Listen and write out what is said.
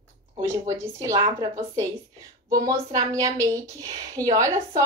Hoje eu vou desfilar pra vocês, vou mostrar minha make e olha só.